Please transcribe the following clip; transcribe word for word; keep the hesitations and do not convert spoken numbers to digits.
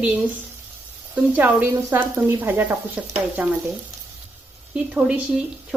Beans, तुमच्या आवडीनुसार तुम्ही भाज्या टाकू शकता याच्यामध्ये. ही थोडीशी.